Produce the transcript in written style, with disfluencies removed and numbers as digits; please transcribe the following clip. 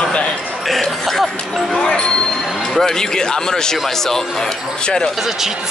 Bro, if you get, I'm gonna shoot myself. Try to. There's a cheat.